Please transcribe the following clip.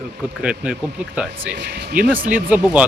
конкретної комплектації. І не слід забувати.